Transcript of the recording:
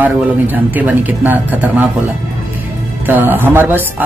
वो लोग जानते बानी कितना खतरनाक होला। तो हमार बस।